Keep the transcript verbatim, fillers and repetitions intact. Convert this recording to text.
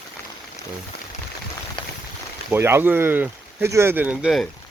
어. 뭐 약을 해줘야 되는데.